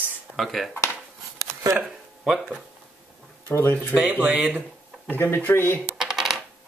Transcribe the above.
Okay. What the? Probably three. Beyblade. It's gonna be three.